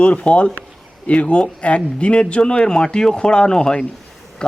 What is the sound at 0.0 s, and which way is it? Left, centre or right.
Speech, left.